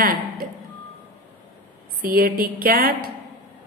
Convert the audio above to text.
Cat. C-A-T, cat.